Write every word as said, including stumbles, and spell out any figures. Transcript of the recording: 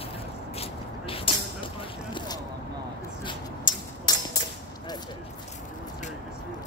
Are you familiar with that podcast? No, I'm not. It's just goofball bullshit military history.